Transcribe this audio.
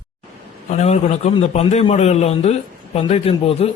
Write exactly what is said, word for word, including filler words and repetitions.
அனைவருக்கும் வணக்கம். இந்த பந்தய மாடுகளில் வந்து பந்தயத்தின் போது.